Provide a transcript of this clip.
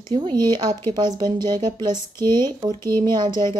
हूँ, ये आपके पास बन जाएगा प्लस के और के में आ जाएगा।